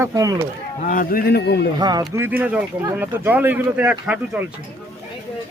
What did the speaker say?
কমলো। হ্যাঁ, 2 দিনে কমলো। হ্যাঁ, 2 দিনে জল কমলো না তো জল এইগুলোতে এক হাঁটু জল ছিল।